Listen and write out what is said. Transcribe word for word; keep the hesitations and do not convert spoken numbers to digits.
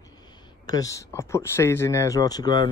'Cause I've put seeds in there as well to grow.